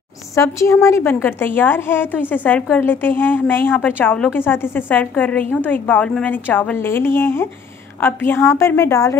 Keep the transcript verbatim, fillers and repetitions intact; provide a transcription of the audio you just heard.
सब्जी हमारी बनकर तैयार है, तो इसे सर्व कर लेते हैं। मैं यहाँ पर चावलों के साथ इसे सर्व कर रही हूँ। तो एक बाउल में मैंने चावल ले लिए हैं। अब यहाँ पर मैं डाल रही